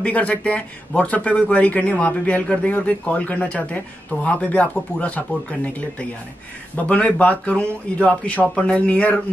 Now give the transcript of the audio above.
भी कर सकते हैं, व्हाट्सएप पे कोई क्वेरी करनी है वहाँ पे भी हेल्प कर देंगे, और कोई कॉल करना चाहते हैं तो वहाँ पे भी आपको पूरा सपोर्ट करने के लिए तैयार है। बब्बन भाई बात करूँ, ये जो आपकी शॉप पर नियर।